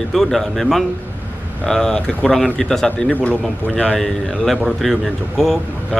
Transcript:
Itu dan memang kekurangan kita saat ini belum mempunyai laboratorium yang cukup, maka.